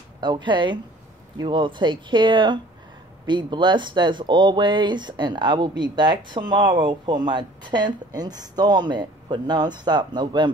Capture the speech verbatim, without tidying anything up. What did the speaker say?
Okay? You all take care. Be blessed as always, and I will be back tomorrow for my tenth installment for Nonstop November.